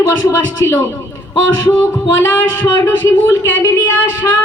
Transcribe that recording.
বসবাস ছিল। অশোক, পলাশ, স্বর্ণশিমুল, ক্যামেলিয়া, শাল।